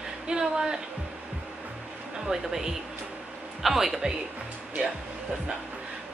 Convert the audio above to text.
You know what? I'm gonna wake up at 8. I'm gonna wake up at 8. Yeah, because no.